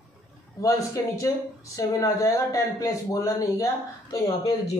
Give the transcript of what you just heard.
Once के नीचे 7 आ जाएगा, 10 प्लेस बोला नहीं गया तो यहाँ पे 0।